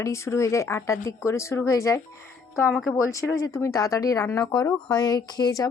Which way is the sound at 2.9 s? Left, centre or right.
Left.